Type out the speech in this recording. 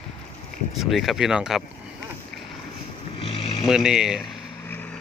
สวัสดีครับพี่น้องครับ มื้อนี้